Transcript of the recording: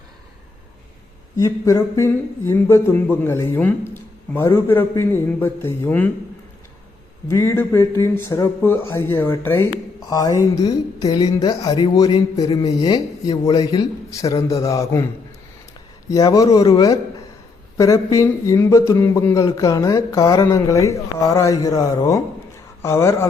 இப்பிறப்பின் இன்ப துன்பங்களையும் மறுபிறப்பின் இன்பத்தையும் வீடு பேற்றின் சிறப்பு ஆகியவற்றை ஆய்ந்து தெளிந்த அறிவோரின் பெருமையே இவ்வுலகில் சிறந்ததாகும். எவர் ஒருவர் பிறப்பின் இன்ப துன்பங்களுக்கான காரணங்களை ஆராய்கிறாரோ அவர்.